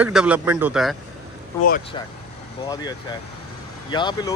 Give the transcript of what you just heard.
Development होता है तो वो अच्छा है, बहुत ही अच्छा है। यहाँ पे लोग।